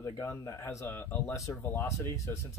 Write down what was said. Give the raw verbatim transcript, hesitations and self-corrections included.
The gun that has a, a lesser velocity, so since